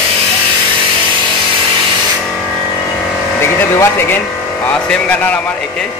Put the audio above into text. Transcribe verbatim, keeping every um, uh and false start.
দেখিছে viewers, again same গানাৰ আমাৰ একেই।